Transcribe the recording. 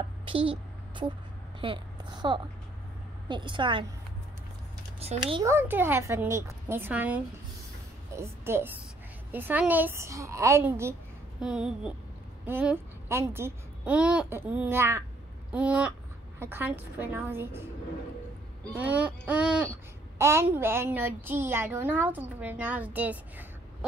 P, P, P. Next one. So we're going to have a next. Next one is this. This one is N D N D N I can't pronounce it. N Energy. I don't know how to pronounce this.